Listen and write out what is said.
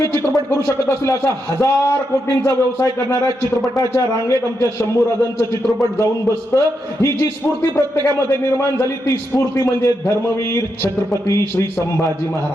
चित्रपट करू शकत असतील असा 1000 कोटींचा व्यवसाय करणाऱ्या चित्रपटाच्या रांगेत आमच्या शंभूराजांचं चित्रपट जाऊन बसतं. ही जी स्फूर्ती प्रत्येकामध्ये निर्माण झाली, ती स्फूर्ती म्हणजे धर्मवीर छत्रपती श्री संभाजी महाराज.